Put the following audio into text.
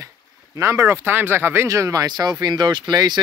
Number of times I have injured myself in those places.